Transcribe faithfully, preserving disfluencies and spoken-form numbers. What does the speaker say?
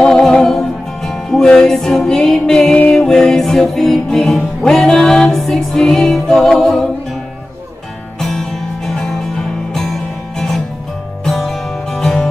Will you still need me? Will you still feed me when I'm sixty-four?